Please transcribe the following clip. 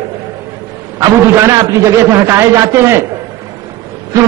अबू दुजाना अपनी जगह से हटाए जाते हैं। फिर।